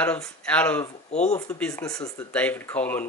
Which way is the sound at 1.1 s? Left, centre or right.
Left.